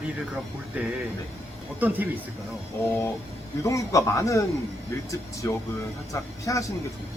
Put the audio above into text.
그럼 볼 때 어떤 팁이 있을까요? 유동인구가 많은 밀집 지역은 살짝 피하시는 게 좋고.